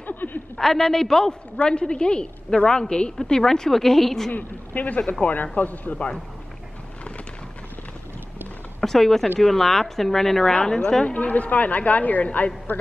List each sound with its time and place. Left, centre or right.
0.0 s a sound: left
0.6 s a woman's voice: centre
1.6 s a woman's voice: centre
4.3 s a woman's voice: left
8.8 s a woman's voice: centre
11.1 s a woman's voice: left